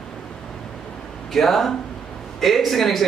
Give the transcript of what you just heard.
क्या? एक सेकंड।